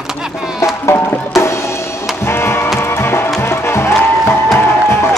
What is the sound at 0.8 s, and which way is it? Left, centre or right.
Music, left.